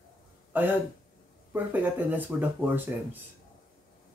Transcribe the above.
I had perfect attendance for the four sems.